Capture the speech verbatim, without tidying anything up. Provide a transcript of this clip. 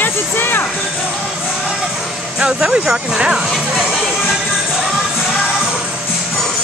Yes, it's there. Oh, Zoe's rocking it out.